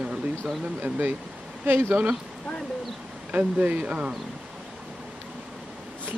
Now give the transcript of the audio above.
There are leaves on them, and they, hey Zona. Hi, baby. And they